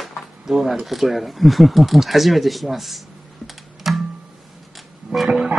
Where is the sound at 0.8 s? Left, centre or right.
Centre.